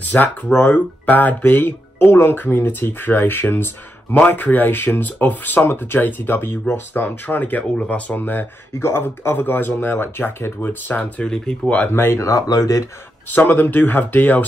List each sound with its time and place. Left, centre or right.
0.0 s speech: left
11.3 s speech: centre
11.7 s speech: left
13.3 s speech: left